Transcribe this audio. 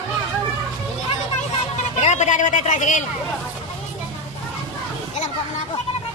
Teka, padali ba tayo tricycle? Kailan, kuha muna ako.